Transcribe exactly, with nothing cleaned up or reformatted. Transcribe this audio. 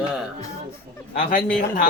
อ่าใครมีคำถาม